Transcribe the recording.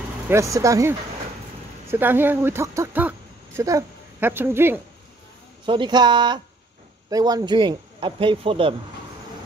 Yes, sit down here. Sit down here. We talk, talk, talk. Sit down. Have some drink. สวัสดีค่ะ They want drink. I pay for them.